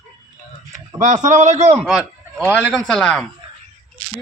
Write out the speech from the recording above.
আব্বা, আসসালামু আলাইকুম। ওয়ালাইকুম সালাম।